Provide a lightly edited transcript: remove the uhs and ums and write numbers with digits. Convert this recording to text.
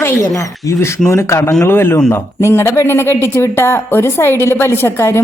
പയ്യനാ. ഈ വിഷ്ണുവിന് കടങ്ങൾ വല്ലതും ഉണ്ടോ? നിങ്ങളുടെ പെണ്ണിനെ കെട്ടിച്ചു വിട്ട ഒരു സൈഡിൽ പലിശക്കാരും.